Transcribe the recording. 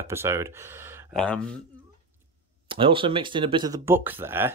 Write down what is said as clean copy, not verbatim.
Episode. I also mixed in a bit of the book there.